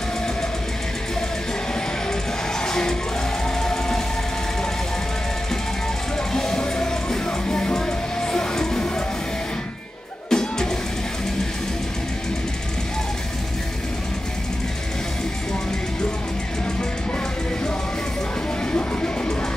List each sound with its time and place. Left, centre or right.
2.6 s music: centre
6.3 s music: centre
10.3 s music: centre
18.7 s music: left